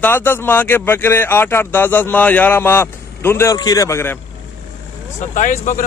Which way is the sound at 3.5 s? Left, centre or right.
Left.